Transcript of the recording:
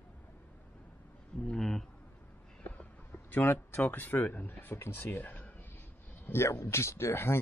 Do you want to talk us through it then, if we can see it? Yeah, just I think.